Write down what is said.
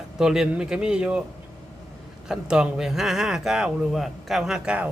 ตัวเรียนมันก็มีอยู่ ขั้นตอนไป559หรือว่า959